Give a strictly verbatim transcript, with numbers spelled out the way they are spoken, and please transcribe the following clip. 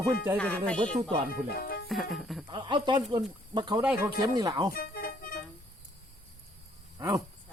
เพิ่นใจก็จะได้เบิดทุกตอนพุ่นแหละ เอาเอาตอนบักเขาได้เขาเข็มนี่แหละเอา เอา